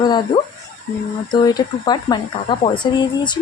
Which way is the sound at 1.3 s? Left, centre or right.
Centre.